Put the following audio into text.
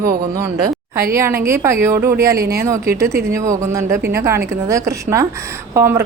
പോകുന്നുണ്ട്. ഹരിയാണെങ്കിൽ പകയോടുകൂടി അലീനയെ നോക്കിയിട്ട് തിരിഞ്ഞു പോകുന്നുണ്ട്. പിന്നെ കാണിക്കുന്നത് കൃഷ്ണ ഹോംവർക്ക്.